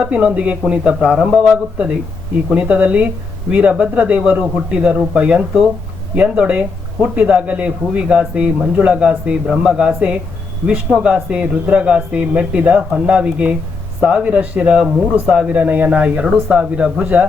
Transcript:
ನೊಂದಿಗೆ ಕುಣಿತ ಪ್ರಾರಂಭವಾಗುತ್ತದೆ. ಈ ಕುಣಿತದಲ್ಲಿ ವೀರಭದ್ರ ದೇವರು ಹುಟ್ಟಿದ ರೂಪ ಎಂತು ಎಂದೊಡೆ ಹುಟ್ಟಿದಾಗಲೇ ಹೂವಿಗಾಸೆ, ಮಂಜುಳಗಾಸೆ, ಬ್ರಹ್ಮಗಾಸೆ, ವಿಷ್ಣುಗಾಸೆ, ರುದ್ರಗಾಸೆ, ಮೆಟ್ಟಿದ ಹೊನ್ನಾವಿಗೆ 1000 ಶಿರ, 3000 ನಯನ, 2000 ಭುಜ.